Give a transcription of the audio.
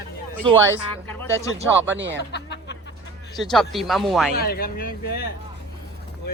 สวยแต่ชื่นชอบปะเนี่ย ชื่นชอบตีมอมวย กันเงี้ยแก